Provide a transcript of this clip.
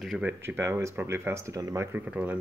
The GPIO is probably faster than the microcontroller.